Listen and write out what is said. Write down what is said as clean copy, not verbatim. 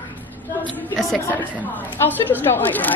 A 6 out of 10. I also just don't like rice.